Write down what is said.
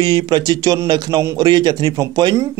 ពីប្រជាជននៅក្នុងរាជធានីភ្នំពេញ។